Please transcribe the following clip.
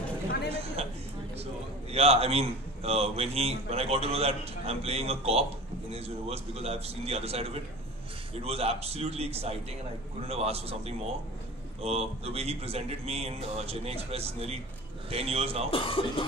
So yeah, I mean, when I got to know that I'm playing a cop in his universe, because I've seen the other side of it, it was absolutely exciting, and I couldn't have asked for something more. The way he presented me in Chennai Express nearly 10 years now.